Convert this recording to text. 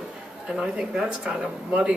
And I think that's kind of muddy.